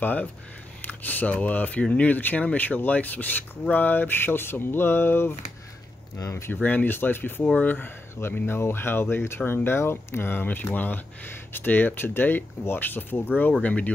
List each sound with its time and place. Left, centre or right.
0.0 s speech: left
6.3 s speech: left
6.6 s speech: left
13.6 s speech: left